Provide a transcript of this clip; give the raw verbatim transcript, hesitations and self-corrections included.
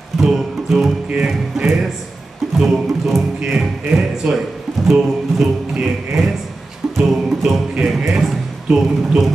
Tum, tum, ¿quién es? Tum, tum, ¿quién es? Eso es. Tum, tum, ¿quién es? Tum, tum, ¿quién es? Tum, tum.